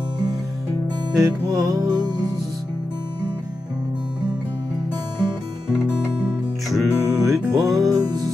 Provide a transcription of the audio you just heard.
It was. True it was.